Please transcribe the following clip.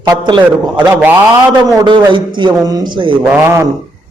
10ல இருக்கும். அதான் வாதமோடு வைத்தியமும் செய்வான்.